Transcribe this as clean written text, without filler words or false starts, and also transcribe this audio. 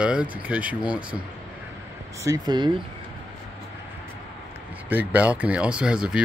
In case you want some seafood. This big balcony also has a view.